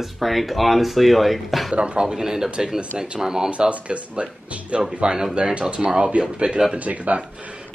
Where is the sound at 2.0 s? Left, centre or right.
Centre.